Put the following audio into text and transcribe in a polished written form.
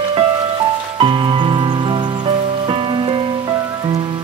(no speech)